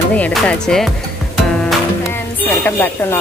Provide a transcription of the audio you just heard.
வந்து எடுத்தாச்சு. Friends, welcome back to.